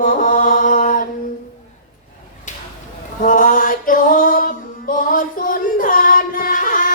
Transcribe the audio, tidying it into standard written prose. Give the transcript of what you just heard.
ร ขอจบบทสุนทรพ